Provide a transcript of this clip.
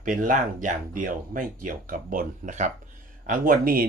เป็นล่างอย่างเดียวไม่เกี่ยวกับบนนะครับ งวดนี้